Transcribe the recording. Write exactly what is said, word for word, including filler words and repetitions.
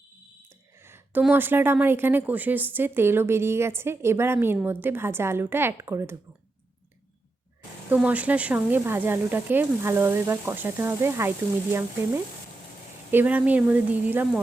তো মশলাটা আমার এখানে কষে এসছে, তেলও বেরিয়ে গেছে। এবার আমি এর মধ্যে ভাজা আলুটা অ্যাড করে দেবো। তো মশলার সঙ্গে ভাজা আলুটাকে ভালোভাবে এবার কষাতে হবে high to medium ফ্লেমে। এবার আমি এর মধ্যে দিয়ে দিলাম।